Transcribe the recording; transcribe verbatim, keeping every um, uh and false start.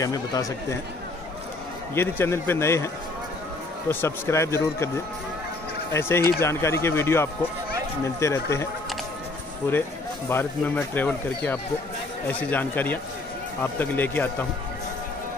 हमें बता सकते हैं। यदि चैनल पे नए हैं तो सब्सक्राइब ज़रूर कर दें। ऐसे ही जानकारी के वीडियो आपको मिलते रहते हैं। पूरे भारत में मैं ट्रैवल करके आपको ऐसी जानकारियाँ आप तक लेके आता हूँ।